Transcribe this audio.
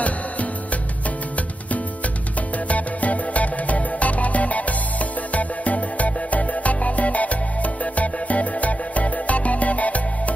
(no speech)